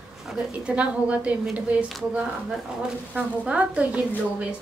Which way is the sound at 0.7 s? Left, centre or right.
Centre.